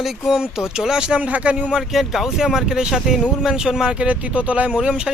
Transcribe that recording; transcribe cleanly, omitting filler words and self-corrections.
আলাইকুম। তো চলে আসলাম ঢাকা নিউ মার্কেট গাউসিয়া মার্কেটের সাথে নূর ম্যানশন মার্কেটের তৃতীয়তলায় মরিয়ম শাড়ি।